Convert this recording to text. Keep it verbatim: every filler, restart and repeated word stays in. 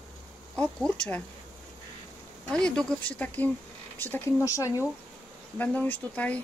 O kurczę. No niedługo przy takim, przy takim noszeniu będą już tutaj.